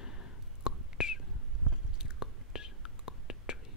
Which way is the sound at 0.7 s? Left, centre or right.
Left.